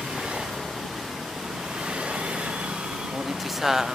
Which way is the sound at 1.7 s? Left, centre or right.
Right.